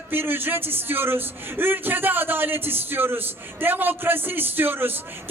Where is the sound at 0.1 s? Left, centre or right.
Right.